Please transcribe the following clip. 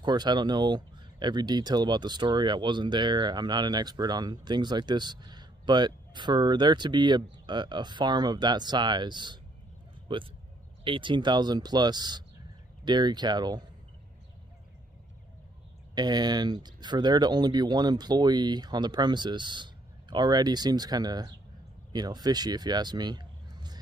Course, I don't know every detail about the story. I wasn't there. I'm not an expert on things like this. But for there to be a farm of that size with 18,000 plus dairy cattle, and for there to only be one employee on the premises already seems kind of, you know, fishy if you ask me.